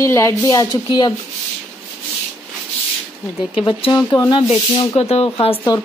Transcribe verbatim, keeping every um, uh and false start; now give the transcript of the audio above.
Light भी आ चुकी है अब। देखिए बच्चों को ना, बेटियों को तो ख़ास तौर।